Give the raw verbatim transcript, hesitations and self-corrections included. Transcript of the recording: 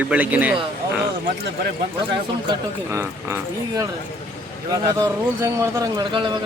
ಬೆಳಗ್ಗೆನೆ. ಮೊದಲು ಸುಮ್ ಕಟ್ಟೋಕೆ. ಹಾಂ ಹಾಂ. ಈಗ ಹೇಳ್ರಿ, ಇವಾಗ ಅದು ರೂಲ್ಸ್ ಹೆಂಗ್ ಮಾಡ್ತಾರೆ ಹಂಗೆ ನಡ್ಕೊಳ್ಳೇಬೇಕು.